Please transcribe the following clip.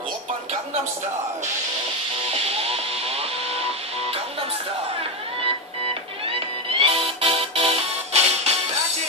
오빤 강남스타일. 강남스타일. 낮에.